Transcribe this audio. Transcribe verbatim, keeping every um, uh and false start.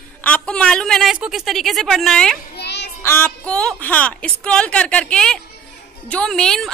आपको मालूम है ना इसको किस तरीके से पढ़ना है? Yes. आपको हाँ स्क्रॉल कर करके जो मेन।